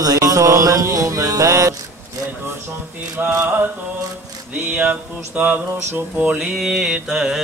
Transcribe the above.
Δεηθόμεν. Και τόσον Πιλάτων δια του σταυρού σου πολίτες.